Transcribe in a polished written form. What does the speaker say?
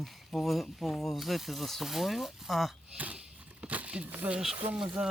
Повозити за собою, а під бережком ми зараз.